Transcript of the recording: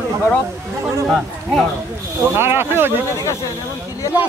আর আছে ওইদিকে।